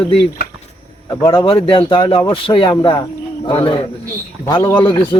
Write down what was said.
যদি বরাবরই দেন তাহলে অবশ্যই আমরা মানে ভালো ভালো কিছু।